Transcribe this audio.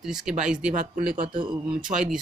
32কে 22 দিয়ে ভাগ করলে কত? 6 দিয়ে।